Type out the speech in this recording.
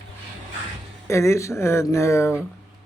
ఇది.